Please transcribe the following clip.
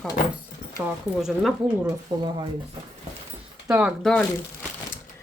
Ось так ложимо. На полу розполагаються. Так, далі.